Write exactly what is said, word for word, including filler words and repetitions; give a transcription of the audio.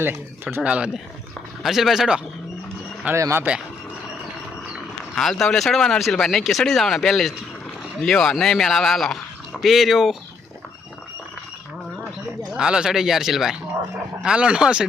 લે, થોડું થોડું હાલવા દે. હર્ષિલભાઈ, ચડો. હવે માપે હાલતા ઓલે ચડવાના. હર્ષિલભાઈ, નહીં કે ચડી જવાના પહેલે જ. લ્યો, નહીં મેળ આવે. હાલો, પહેર્યો. હાલો, ચડી ગયા હર્ષિલભાઈ. હાલો, નો ચડી.